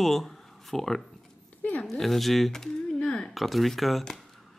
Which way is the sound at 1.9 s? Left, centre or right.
Centre.